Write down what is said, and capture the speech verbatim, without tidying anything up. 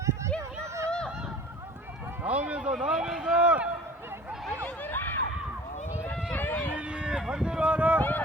나오면서 나오면서. 민이 반대로 하라.